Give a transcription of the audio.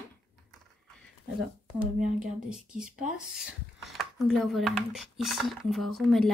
Attends, on va bien regarder ce qui se passe. Donc là, on va la mettre ici. On va remettre la.